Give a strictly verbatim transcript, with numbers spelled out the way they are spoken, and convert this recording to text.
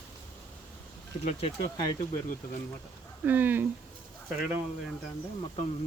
ఇట్లా చెట్టు హైట్ పెరుగుతుంది అనమాట. మ్మ్. పెరగడం వల్ల ఏంటంటే మొత్తం.